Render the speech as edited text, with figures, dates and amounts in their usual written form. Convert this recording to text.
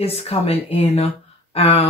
Is coming in.